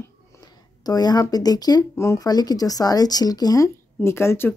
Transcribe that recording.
तो यहाँ पे देखिए मूंगफली के जो सारे छिलके हैं निकल चुके।